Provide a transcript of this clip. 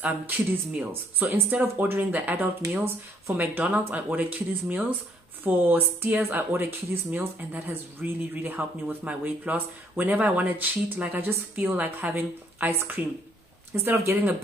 Kiddies meals. So instead of ordering the adult meals for McDonald's, I order kiddies meals. For Steers, I order kiddies meals, and that has really, really helped me with my weight loss. Whenever I want to cheat, like I just feel like having ice cream. Instead of getting a